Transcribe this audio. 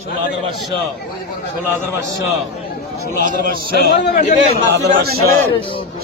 16,500, 16,500, 16,500, 16,500।